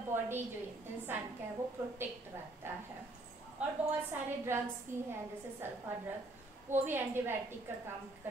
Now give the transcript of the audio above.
Body जो इंसान का है वो प्रोटेक्ट रहता है। और बहुत सारे ड्रग्स भी हैं जैसे सल्फा ड्रग, वो भी एंटीबायोटिक का काम।